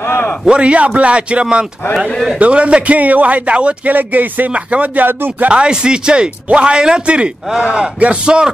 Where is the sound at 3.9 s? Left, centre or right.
Right.